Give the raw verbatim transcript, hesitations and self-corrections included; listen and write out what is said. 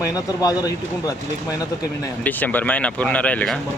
महिना तर बाजार ही टिकून राहतील, एक महिना तर कमी नाही. डिसेंबर महिना पूर्ण राहील का? डिसेंबर.